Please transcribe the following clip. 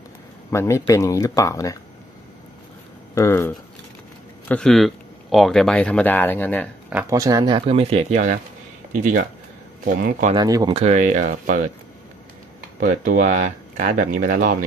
มันไม่เป็นอย่างนี้หรือเปล่านะ เออ ก็คือออกแต่ใบธรรมดาอะไรงั้นเนี่ยอ่ะเพราะฉะนั้นนะเพื่อไม่เสียเที่ยวนะ จริงๆอ่ะ ผมก่อนหน้านี้ผมเคยเปิดตัวการ์ดแบบนี้มาแล้วรอบนึง